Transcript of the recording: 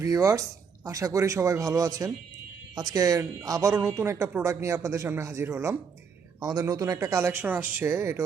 Viewers, আশা করি সবাই ভালো আছেন। আজকে আবারও নতুন একটা প্রোডাক্ট নিয়ে আপনাদের সামনে হাজির হলাম। আমাদের নতুন একটা কালেকশন আসছে, এটা।